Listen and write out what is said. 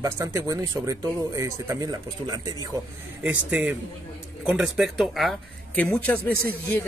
Bastante bueno y sobre todo también la postulante dijo, con respecto a que muchas veces llega.